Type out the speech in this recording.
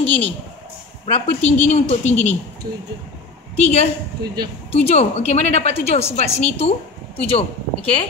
Ni? Berapa tinggi ni untuk tinggi ni? 7. 3? 7. 7. Okey, mana dapat 7? Sebab sini tu 7. Okey.